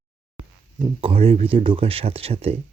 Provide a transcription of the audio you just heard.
ঘরের ভিতর ঢোকার সাথে সাথে।